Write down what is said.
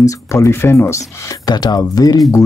Polyphenols that are very good.